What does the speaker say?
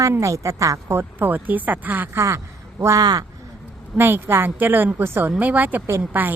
มั่นในตถาคตโพธิศรัทธาค่ะ ว่า ในการเจริญกุศลไม่ว่าจะเป็นไป